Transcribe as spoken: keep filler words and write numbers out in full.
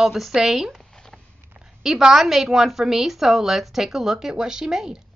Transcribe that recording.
All the same. Yvonne made one for me, so let's take a look at what she made.